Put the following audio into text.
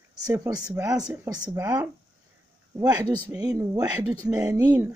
07 07 71 81.